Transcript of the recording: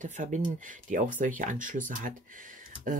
Verbinden, die auch solche Anschlüsse hat.